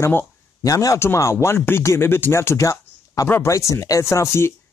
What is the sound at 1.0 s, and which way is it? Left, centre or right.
Speech, left.